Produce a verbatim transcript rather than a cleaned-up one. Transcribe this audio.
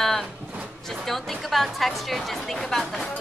Um, just don't think about texture, just think about the